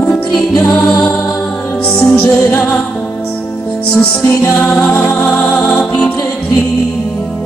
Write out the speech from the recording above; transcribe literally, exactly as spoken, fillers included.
Un crin alb sângerat suspina printre crini.